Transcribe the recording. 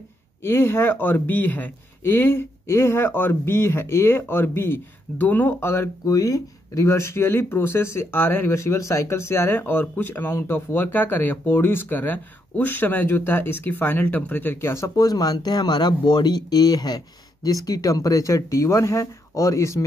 ए है और बी है, ए है और बी है, ए और बी दोनों अगर कोई रिवर्सिबली प्रोसेस से आ रहे हैं, रिवर्सिबल साइकिल से आ रहे हैं और कुछ amount of work क्या कर रहे हैं, प्रोड्यूस कर रहे हैं, उस समय जो था इसकी फाइनल टेम्परेचर क्या, सपोज मानते हैं हमारा बॉडी ए है जिसकी टेम्परेचर T1 है और इसमें।